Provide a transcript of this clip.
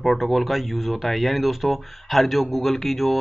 Protocol का use होता है। यानी दोस्तों हर जो गूगल की जो